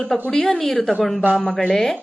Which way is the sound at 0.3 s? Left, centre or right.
Centre.